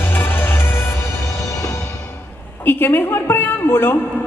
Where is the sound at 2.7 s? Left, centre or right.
Left.